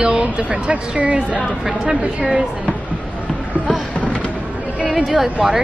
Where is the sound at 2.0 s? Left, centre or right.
Right.